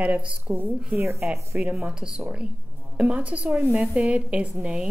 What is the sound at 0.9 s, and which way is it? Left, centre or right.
Speech, right.